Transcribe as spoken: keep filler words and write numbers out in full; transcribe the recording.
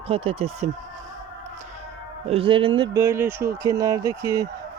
Patatesim. Üzerinde böyle şu kenardaki.